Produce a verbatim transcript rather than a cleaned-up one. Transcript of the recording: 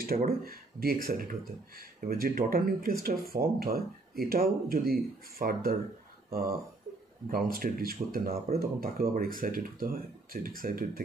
চেষ্টা করে ডিএক্সাইটেড হতে। এবার যে ডটার নিউক্লিয়াসটা ফর্মড হয়, এটাও যদি further ground state rich করতে না পারে, তখন তাকেও আবার এক্সাইটেড হতে হয়। যে এক্সাইটেড।